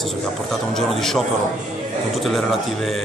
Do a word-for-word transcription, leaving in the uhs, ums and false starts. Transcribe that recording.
Senso che ha portato un giorno di sciopero con tutte le relative.